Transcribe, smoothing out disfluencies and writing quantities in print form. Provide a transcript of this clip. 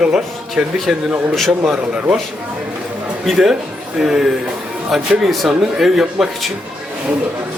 Kendi kendine oluşan mağaralar var. Bir de Antep insanının ev yapmak için.